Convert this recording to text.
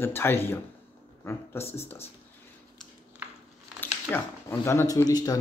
Teil hier. Das ist das. Ja, und dann natürlich dann.